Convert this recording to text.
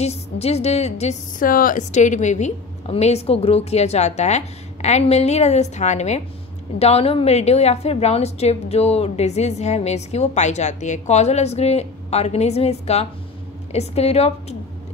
जिस स्टेट में भी मेज़ को ग्रो किया जाता है एंड मेनली राजस्थान में डाउनी मिल्ड्यू या फिर ब्राउन स्ट्रिप जो डिजीज़ है मेज़ की वो पाई जाती है। कॉजल ऑर्गेनिज्म इसका स्क्लेरोप्ट।